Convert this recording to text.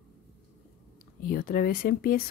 Y otra vez empiezo.